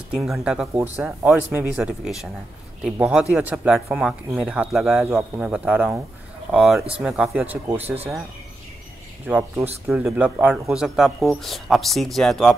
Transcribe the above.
3 घंटा का कोर्स है और इसमें भी सर्टिफिकेशन है। तो ये बहुत ही अच्छा प्लेटफॉर्म मेरे हाथ लगा है जो आपको मैं बता रहा हूँ, और इसमें काफ़ी अच्छे कोर्सेज हैं जो आपको स्किल डेवलप, और हो सकता है आपको आप सीख जाए तो आप।